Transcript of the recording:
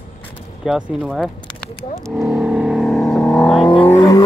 क्या सीन हुआ है।